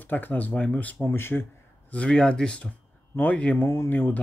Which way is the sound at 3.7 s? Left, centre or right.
Left.